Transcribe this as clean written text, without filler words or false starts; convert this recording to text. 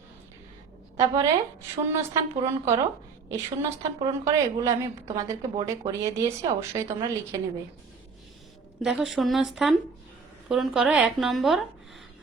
তারপরে শূন্যস্থান পূরণ করো। এই শূন্যস্থান পূরণ করো, এগুলো আমি তোমাদেরকে বোর্ডে করিয়ে দিয়েছি, অবশ্যই তোমরা লিখে নেবে। দেখো, শূন্যস্থান পূরণ করো, 1 নম্বর।